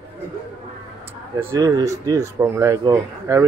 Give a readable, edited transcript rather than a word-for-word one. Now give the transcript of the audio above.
Yes, this is from Lego.